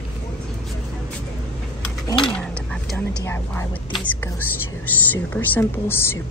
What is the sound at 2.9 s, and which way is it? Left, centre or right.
Speech, centre.